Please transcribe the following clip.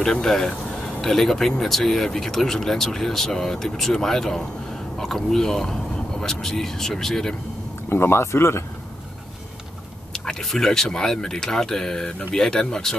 Dem, der lægger pengene til, at vi kan drive sådan et landshold her, så det betyder meget at komme ud og hvad skal man sige, servicere dem. Men hvor meget fylder det? Ej, det fylder ikke så meget, men det er klart, at når vi er i Danmark, så